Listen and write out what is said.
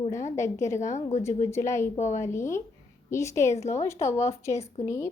కూడా దగ్గరగా గుజ్జు గుజ్జులా అయిపోవాలి. ఈ స్టేజ్లో స్టవ్ ఆఫ్ చేసుకుని.